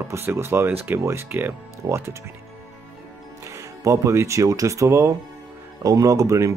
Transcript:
Korpusa Jugoslovenske vojske u otadžbini. Popović je učestvovao u mnogobrojnim